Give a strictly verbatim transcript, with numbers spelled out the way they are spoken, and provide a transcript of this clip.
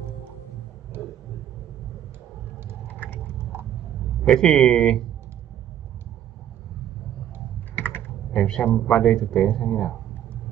Thế thì để xem ba đê thực tế xem như nào.